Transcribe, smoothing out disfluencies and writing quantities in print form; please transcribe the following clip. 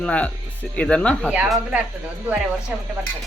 ಇದನ್ನು ಯಾವಾಗಲೂ ಆಗ್ತದೆ, 1.5 ವರ್ಷ ಬಿಟ್ಟು ಬರ್ತದೆ.